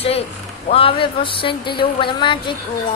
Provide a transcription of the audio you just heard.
Say, I represent you with a magic.